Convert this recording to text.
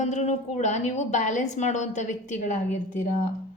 ಬಂದ್ರೂ ಕೂಡ ನೀವು ಬ್ಯಾಲೆನ್ಸ್ ಮಾಡುವಂಥ ವ್ಯಕ್ತಿಗಳಾಗಿರ್ತೀರಾ.